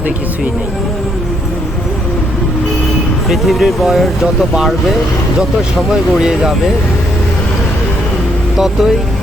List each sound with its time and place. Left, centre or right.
3.2 s speech: centre
5.9 s speech: centre
8.5 s speech: centre